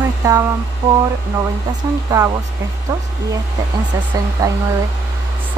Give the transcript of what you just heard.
Estaban por 90 centavos estos y este en 69 centavos.